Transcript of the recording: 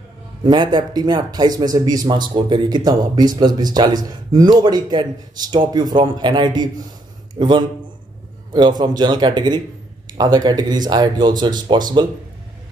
Math apti में 28 में से 20 मार्क्स स्कोर करिए, कितना हुआ? 20 plus 20 40। Nobody can stop you from NIT, even from general category, other categories, IIT also it's possible.